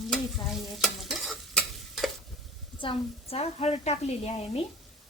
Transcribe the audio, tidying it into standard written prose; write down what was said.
घ्यायचं आहे. याच्यामध्ये चमचा हळद टाकलेली आहे मी.